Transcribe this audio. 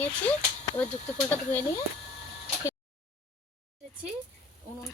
নিয়েছি। এবার যুক্তি ফুলটা ধুয়ে নিয়ে ফেলেছি উনুন।